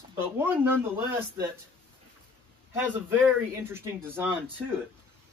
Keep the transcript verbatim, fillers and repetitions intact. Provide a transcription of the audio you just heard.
But one nonetheless that has a very interesting design to it.